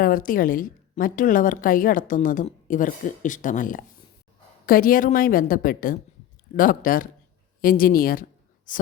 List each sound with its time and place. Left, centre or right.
0.0 s a woman's voice: left